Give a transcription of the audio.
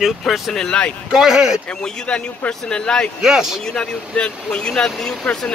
New person in life. Go ahead. And when you're that new person in life, Yes. When you're not the new person.